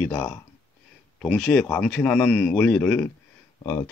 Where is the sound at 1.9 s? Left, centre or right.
Centre.